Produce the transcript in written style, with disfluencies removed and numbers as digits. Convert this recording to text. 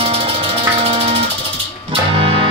(no speech)